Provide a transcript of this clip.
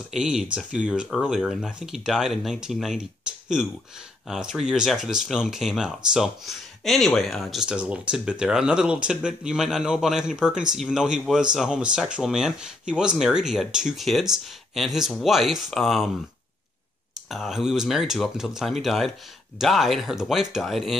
AIDS a few years earlier, and I think he died in 1992, 3 years after this film came out. So anyway, just as a little tidbit there. Another little tidbit you might not know about Anthony Perkins, even though he was a homosexual man, he was married. He had two kids, and his wife, who he was married to up until the time he died, the wife died.